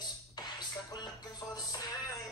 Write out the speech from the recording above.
It's like we're looking for the same.